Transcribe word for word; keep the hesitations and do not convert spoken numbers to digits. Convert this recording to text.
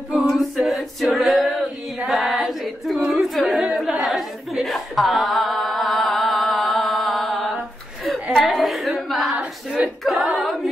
Pousse sur le rivage et toute la plage fait ah. Elle marche comme